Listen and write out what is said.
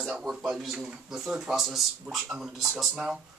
That work by using the third process, which I'm going to discuss now.